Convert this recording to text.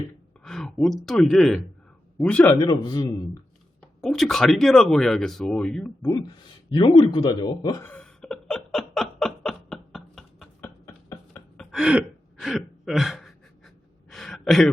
옷도 이게 옷이 아니라 무슨 꼭지 가리개라고 해야겠어. 이게 뭔 이런 걸 입고 다녀? 어?